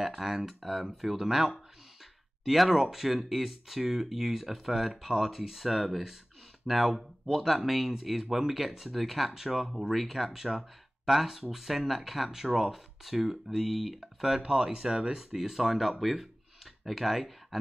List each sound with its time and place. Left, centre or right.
0.0 s speech: centre
14.4 s speech: right; by 17.6 s centre